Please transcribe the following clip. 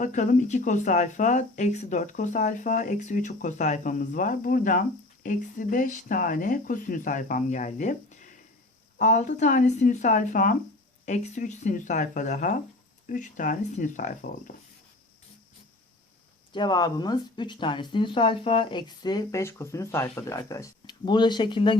Bakalım 2 kos alfa, eksi 4 kos alfa, eksi 3 kos alfamız var. Buradan eksi 5 tane kosinüs alfam geldi. 6 tane sinüs alfam, eksi 3 sinüs alfa daha, 3 tane sinüs alfa oldu. Cevabımız 3 tane sinüs alfa eksi 5 kosinüs alfadır arkadaşlar. Burada şekilde.